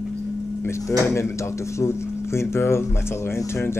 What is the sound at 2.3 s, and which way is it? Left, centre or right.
Speech, left.